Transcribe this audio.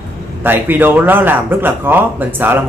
Tại video đó làm rất là khó, mình sợ là.